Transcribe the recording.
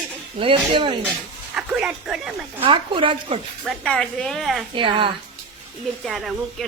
લઈ જ દેવાની ને. આખું રાજકોટ હે બધા. આખું રાજકોટ. બતાવશે. એ હા. બિચારા હું કે.